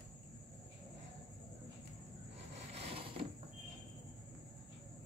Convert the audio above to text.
(no speech)